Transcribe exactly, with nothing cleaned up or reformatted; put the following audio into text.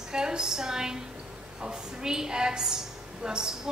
Cosine of three x plus